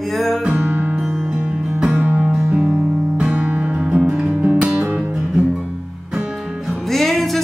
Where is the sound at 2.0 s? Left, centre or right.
Right.